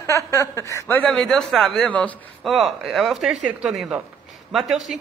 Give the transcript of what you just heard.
Mas amém, Deus sabe, né, irmãos? Ó, é o terceiro que eu tô lendo, ó. Mateus 5.